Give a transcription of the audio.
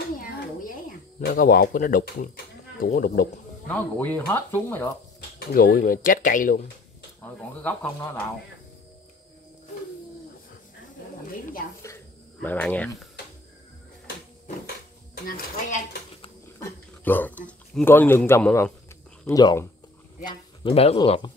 Nó có bột nó đục, cũng có đục đục. Nó rụi hết xuống mới được. Rụi mà chết cây luôn. Rồi còn cái gốc không nó nào. Mời bạn nha. Nè, quay. Không có nhân trong đúng không? Nó giòn. Nó béo nó ngọt.